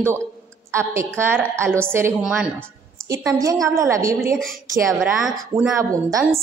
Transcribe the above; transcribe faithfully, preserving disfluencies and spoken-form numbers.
A pecar a los seres humanos. Y también habla la Biblia que habrá una abundancia.